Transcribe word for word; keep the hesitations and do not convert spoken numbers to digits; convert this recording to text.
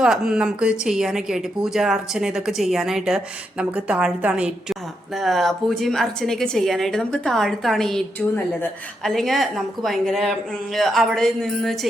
നമുക്ക് ചെയ്യാനൊക്കെ ആയിട്ട് പൂജ അർച്ചന ഇതൊക്കെ ചെയ്യാനായിട്ട് നമുക്ക് താഴത്താണ് ഏറ്റവും, പൂജയും അർച്ചനയൊക്കെ ചെയ്യാനായിട്ട് നമുക്ക് താഴത്താണ് ഏറ്റവും നല്ലത്. അല്ലെങ്കിൽ നമുക്ക് ഭയങ്കര അവിടെ നിന്ന്.